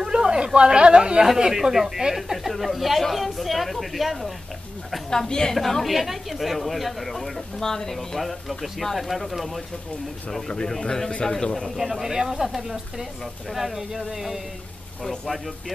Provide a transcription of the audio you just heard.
El cuadrado y el círculo, ¿eh? Y hay quien se ha copiado. También, ¿no? También hay quien se ha copiado. Pero bueno. Con lo Madre mía. cual, lo que sí está claro que lo hemos hecho con mucho Esa boca cariño abierta, te sale todo Y que lo queríamos hacer los tres, Los tres. por aquello de... Con lo cual yo empiezo.